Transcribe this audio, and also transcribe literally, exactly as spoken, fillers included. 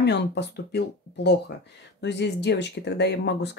Он поступил плохо. Но здесь, девочки, тогда я могу сказать,